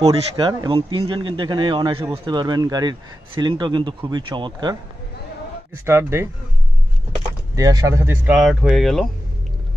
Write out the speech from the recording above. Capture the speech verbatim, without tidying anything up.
পরিষ্কার এবং তিনজন কিন্তু এখানে অনায়াসে বসতে পারবেন। গাড়ির সিলিংটাও কিন্তু খুবই চমৎকার। স্টার্ট দেই, দেওয়ার সাথে সাথে স্টার্ট হয়ে গেল।